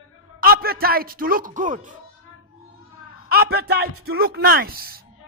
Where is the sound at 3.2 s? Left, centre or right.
Right.